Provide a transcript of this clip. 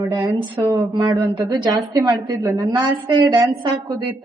Dance ಮಾಡುವಂತದ್ದು ಜಾಸ್ತಿ ಮಾಡ್ತಿದ್ಲು. ನನ್ನ ಆಸೆ ಡ್ಯಾನ್ಸ್ ಹಾಕುದಿತ್ತು.